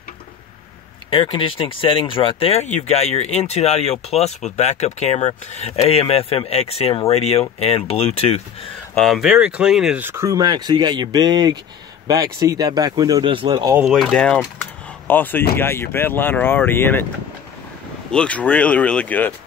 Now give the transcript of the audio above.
Air conditioning settings right there. You've got your Entune Audio Plus with backup camera, AM, FM, XM radio, and Bluetooth. Very clean. It is Crew Max, so you got your big back seat. That back window does let all the way down. Also, you got your bed liner already in it. Looks really, really good.